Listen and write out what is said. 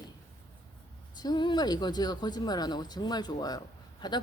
정말 이거 제가 거짓말 안 하고 정말 좋아요. 받아.